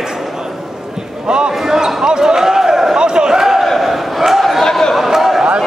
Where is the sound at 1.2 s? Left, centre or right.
Right.